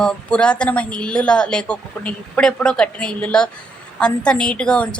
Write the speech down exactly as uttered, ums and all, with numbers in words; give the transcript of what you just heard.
పురాతనమైన ఇల్లులా లేకోకుండా ఇప్పుడెప్పుడో కట్టిన ఇల్లులా అంత నీట్ గా ఉంచారు.